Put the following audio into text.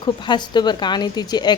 खूप हसतो बरं का आणि तिची.